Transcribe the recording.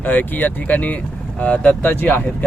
की या ठिकाणी दत्ताजी आहेत.